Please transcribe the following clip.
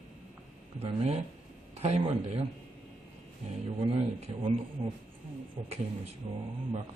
그 다음에 타이머인데요. 예, 요거는 이렇게 on, OK 놓으시고 마크.